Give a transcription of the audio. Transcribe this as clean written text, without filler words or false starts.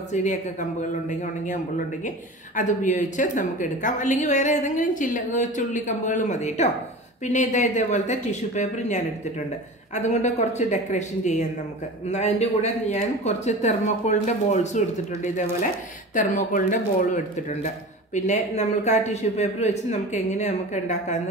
തുളസിയുടെയൊക്കെ കമ്പുകളുണ്ടെങ്കിൽ, ഉണങ്ങിയ കമ്പുകളുണ്ടെങ്കിൽ അതുപയോഗിച്ച് നമുക്ക് എടുക്കാം. അല്ലെങ്കിൽ വേറെ ഏതെങ്കിലും ചുള്ളി കമ്പുകൾ മതി കേട്ടോ. പിന്നെ ഇതേപോലത്തെ ടിഷ്യൂ പേപ്പർ ഞാൻ എടുത്തിട്ടുണ്ട്. അതുകൊണ്ട് കുറച്ച് ഡെക്കറേഷൻ ചെയ്യാം നമുക്ക്. അതിന്റെ കൂടെ ഞാൻ കുറച്ച് തെർമോക്കോളിന്റെ ബോൾസും എടുത്തിട്ടുണ്ട്. ഇതേപോലെ തെർമോക്കോളിന്റെ ബോളും എടുത്തിട്ടുണ്ട്. പിന്നെ നമ്മൾക്ക് ആ ടിഷ്യൂ പേപ്പർ വെച്ച് നമുക്ക് എങ്ങനെ നമുക്ക് ഉണ്ടാക്കാമെന്ന്.